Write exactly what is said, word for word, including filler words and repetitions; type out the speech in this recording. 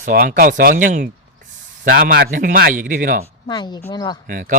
สองเก้าสองยังสามารถยังมาอีกดิพี่น้อง มาอีกแม่นบ่ เออ